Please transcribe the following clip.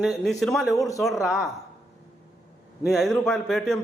నీ సినిమాలు ఎవరు చూడరా? నీ 5 రూపాయలు పేటిఎం.